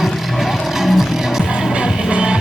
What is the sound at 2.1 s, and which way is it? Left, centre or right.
Music, right.